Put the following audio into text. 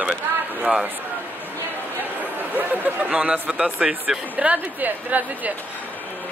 Давай. Раз. Ну, у нас фотосессия. Здравствуйте, здравствуйте.